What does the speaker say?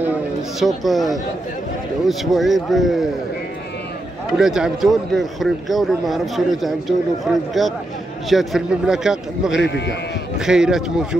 السوق الأسبوعي ولاد عبدون بخريبكا، ولا ما عرفتش ولاد عبدون وخريبكا جات في المملكة المغربية. الخيرات موجودة.